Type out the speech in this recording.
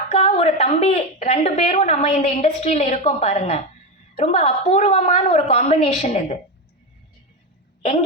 அக்கா ஒரு தம்பி ரெண்டு பேரும் நம்ம இந்த இண்டஸ்ட்ரியில இருக்கோம் பாருங்க. ரொம்ப அபூர்வமான ஒரு காம்பினேஷன் இது.